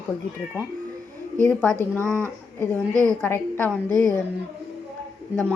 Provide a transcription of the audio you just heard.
போய்கிட்டு இருக்கோம். இது பார்த்திங்கன்னா இது வந்து கரெக்டாக வந்து இந்த.